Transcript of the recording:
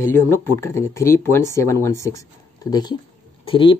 Value हम लोग put कर देंगे 3.716। तो देखिए 3.